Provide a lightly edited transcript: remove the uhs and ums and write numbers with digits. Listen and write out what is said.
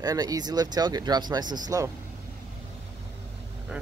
And an easy lift tailgate, drops nice and slow.